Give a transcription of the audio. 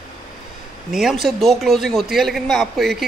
नियम से दो क्लोजिंग होती है, लेकिन मैं आपको एक ही।